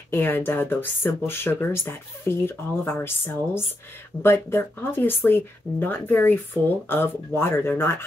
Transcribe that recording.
and those simple sugars that feed all of our cells, but they're obviously not very full of water. They're not